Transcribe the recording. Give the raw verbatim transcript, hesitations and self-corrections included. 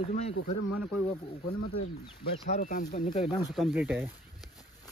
मैं को खरे मन कोई वो कोने मत बस सारो काम निकल ढंग से कंप्लीट है।